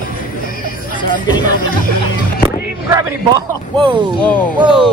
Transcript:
So I'm getting over. We didn't even grab any ball. Whoa. Whoa. Whoa.